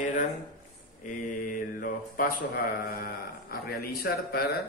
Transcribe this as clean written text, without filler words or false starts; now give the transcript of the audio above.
Eran los pasos a realizar para.